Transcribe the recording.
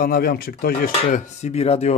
Zastanawiam, czy ktoś jeszcze CB Radio.